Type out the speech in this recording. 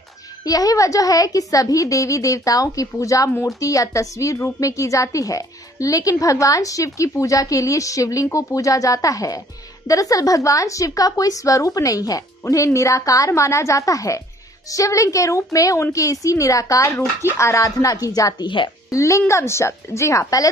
यही वजह है कि सभी देवी देवताओं की पूजा मूर्ति या तस्वीर रूप में की जाती है, लेकिन भगवान शिव की पूजा के लिए शिवलिंग को पूजा जाता है। दरअसल भगवान शिव का कोई स्वरूप नहीं है, उन्हें निराकार माना जाता है। शिवलिंग के रूप में उनके इसी निराकार रूप की आराधना की जाती है। लिंगम शब्द, जी हाँ, पहले।